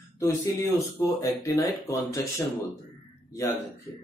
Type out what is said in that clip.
तो इसीलिए उसको एक्टिनाइड कॉन्ट्रैक्शन बोलते हैं, याद रखिएगा।